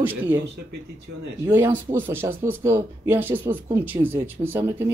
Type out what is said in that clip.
Nu știe. Să petiționeze. Eu i-am spus-o și a spus că, eu i-am și spus, cum 50? Înseamnă că